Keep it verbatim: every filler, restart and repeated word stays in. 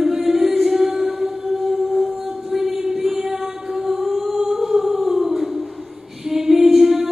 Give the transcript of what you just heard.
बल जाऊं अपने पिया को है मैं।